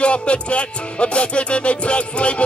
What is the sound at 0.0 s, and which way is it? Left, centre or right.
Music, left.